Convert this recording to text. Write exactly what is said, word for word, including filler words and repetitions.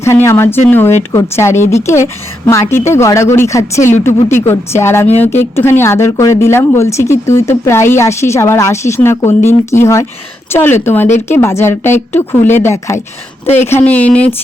এখানে আমার জন্য ওয়েট করছে। আর এদিকে মাটিতে গড়াগড়ি খাচ্ছে, লুটুপুটি করছে। আর আমি ওকে একটুখানি আদর করে দিলাম, বলছি কি তুই তো প্রায়ই আসিস, আবার আসিস না, কোন দিন কি হয়। চলো তোমাদেরকে বাজারটা একটু খুলে দেখাই। তো এখানে এনেছি।